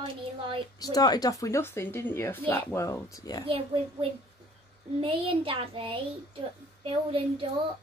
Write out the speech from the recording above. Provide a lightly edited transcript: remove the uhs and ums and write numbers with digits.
Like started off with nothing, didn't you? A flat world, yeah. Yeah, with me and Daddy building up.